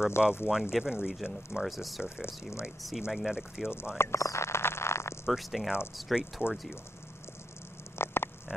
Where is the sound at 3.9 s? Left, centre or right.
Left.